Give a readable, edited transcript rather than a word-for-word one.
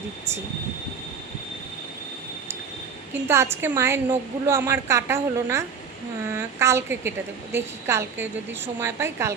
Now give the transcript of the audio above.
দিচ্ছি। কিন্তু আজকে মায়ের নখগুলো আমার কাটা হলো না, কালকে কেটে দেবো। দেখি কালকে যদি সময় পাই কালকে।